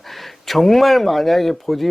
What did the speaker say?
정말 만약에 보디